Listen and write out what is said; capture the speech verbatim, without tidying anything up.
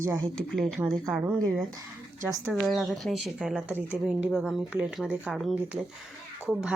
जी आहे ती प्लेटमध्ये काढून घेऊयात. जास्त वेळ लागत नाही शेकायला. तर इथे भेंडी बघा, मी प्लेटमध्ये काढून घेतले. खूप भारी.